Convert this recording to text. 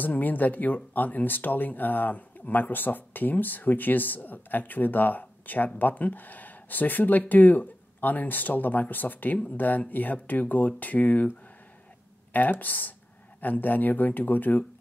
Doesn't mean that you're uninstalling Microsoft Teams, which is actually the chat button. So if you'd like to uninstall the Microsoft Teams, then you have to go to apps, and then you're going to go to